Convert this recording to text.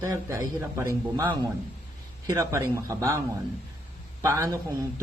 Duterte ay hirap pa rin bumangon, hirap pa rin makabangon. Paano kung